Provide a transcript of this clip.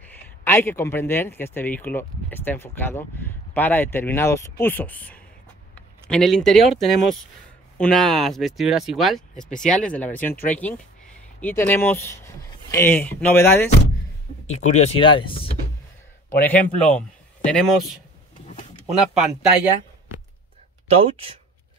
Hay que comprender que este vehículo está enfocado para determinados usos. En el interior tenemos unas vestiduras igual, especiales de la versión trekking. Y tenemos novedades y curiosidades. Por ejemplo, tenemos una pantalla touch.